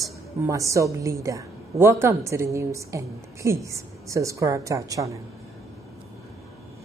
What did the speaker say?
MASSOB leader. Welcome to the news and please subscribe to our channel.